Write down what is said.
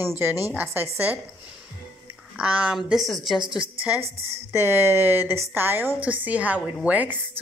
Journey. As I said, this is just to test the style to see how it works.